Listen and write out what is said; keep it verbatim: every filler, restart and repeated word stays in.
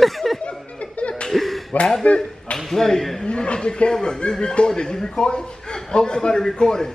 What happened? Like, you didn't get your camera. You recorded. You recorded? Hope somebody recorded.